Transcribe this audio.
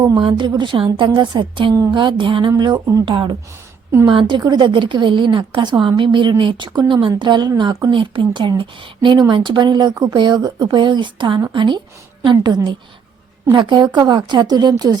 మాంత్రికుడు శాంతంగా సత్యంగా ధ్యానంలో ఉంటాడు. మాంత్రికుడి దగ్గరికి వెళ్ళి నక్క, స్వామి, మీరు నేర్చుకున్న మంత్రాలను నాకు నేర్పించండి, నేను మంచి పనులకు ఉపయోగిస్తాను అని అంటుంది. నక్క యొక్క వాక్చాతుర్యం చూసి.